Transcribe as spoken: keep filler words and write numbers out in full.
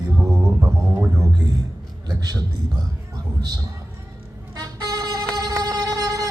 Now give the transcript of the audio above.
ദീപോർഭമോ ലോകേ ലക്ഷദ്വീപ മഹോത്സവ.